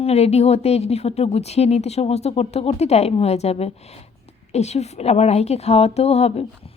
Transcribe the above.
Ready হতে, জিনিসপত্র গুছিয়ে নিতে, সমস্ত করতে করতে টাইম হয়ে যাবে। এসে আবার রাহিকে খাওয়াতেও হবে।